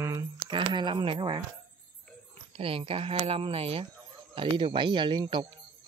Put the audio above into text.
K25 này các bạn. Cái đèn K25 này á là đi được 7 giờ liên tục.